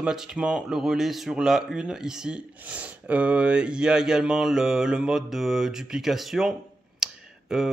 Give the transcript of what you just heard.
Automatiquement le relais sur la 1 ici. Il y a également le mode de duplication.